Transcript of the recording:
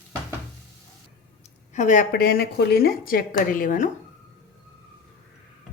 હવે આપણે એને ખોલીને ચેક કરી લેવાનું.